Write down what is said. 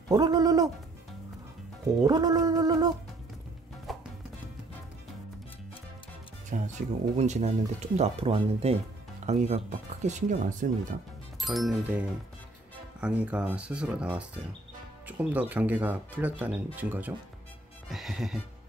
오롤롤롤로 오롤롤롤롤로. 자, 지금 5분 지났는데 좀 더 앞으로 왔는데 앙이가 막 크게 신경 안 씁니다. 저 있는데 앙이가 스스로 나왔어요. 조금 더 경계가 풀렸다는 증거죠?